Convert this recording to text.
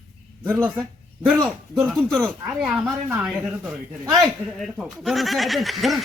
ধরে লও স্যার, ধরে লও, ধরো তুমি ধরো। আরে আমারে না, এটা ধরো, এটা। এই! এটা তো ধরো স্যার, ধরো।